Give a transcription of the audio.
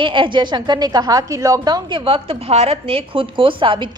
S Jaishankar ने कहा कि लॉकडाउन के वक्त भारत ने खुद को साबित।